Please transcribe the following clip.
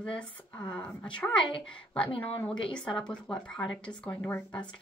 This a try, let me know and we'll get you set up with what product is going to work best.